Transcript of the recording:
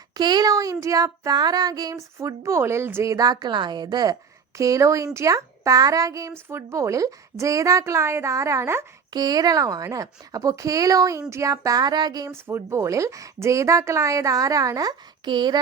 Khelo India para games ഫുട്ബോളിൽ ജേതാക്കളായത്? Khelo India para games ഫുട്ബോളിൽ ജേതാക്കളായത് ആരാണ്? കേരളമാണ്. അപ്പോൾ ഖേലോ India para games ഫുട്ബോളിൽ ജേതാക്കളായത് ആരാണ്?